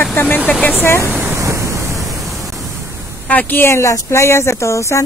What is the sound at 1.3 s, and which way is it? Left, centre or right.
Waves, right.